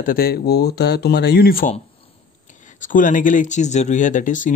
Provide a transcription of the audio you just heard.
थे वो होता है तुम्हारा यूनिफॉर्म। स्कूल आने के लिए एक चीज़ ज़रूरी है, that is.